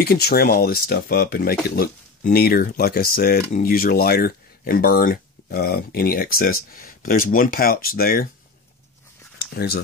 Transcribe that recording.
You can trim all this stuff up and make it look neater, like I said, and use your lighter and burn any excess. But there's one pouch there. There's a